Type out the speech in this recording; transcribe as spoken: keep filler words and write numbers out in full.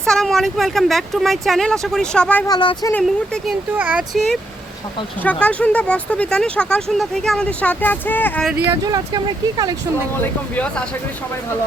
আসসালামু আলাইকুম, welcome back to my channel. আশা করি সবাই ভালো আছেন। এই মুহূর্তে কিন্তু আছি সকাল সন্ধ্যা বস্ত্রবিতানে। সকাল সন্ধ্যা থেকে আমাদের সাথে আছে আহ, রিয়াজুল। আজকে আমরা কি কালেকশন দেখব? আসসালামু আলাইকুম ভিউয়ার্স, আশা করি সবাই ভালো।